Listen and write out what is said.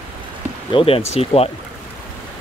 有点奇怪。